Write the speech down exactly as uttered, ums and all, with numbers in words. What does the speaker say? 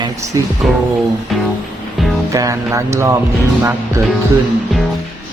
ม็กซิโก การลักลอบนี้มักเกิดขึ้น